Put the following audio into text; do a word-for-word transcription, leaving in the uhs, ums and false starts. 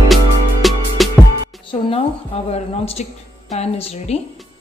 So now our non-stick pan is ready.